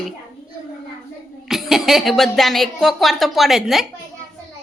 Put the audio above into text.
બધાને એક કોક વાર તો પડે જ નહીં.